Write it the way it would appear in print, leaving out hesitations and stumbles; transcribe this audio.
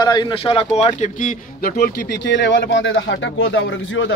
ان شاء الله کوهاټ کې کی د ټول کې پی کې لیول باندې د خټکو، د اورکزیو، د.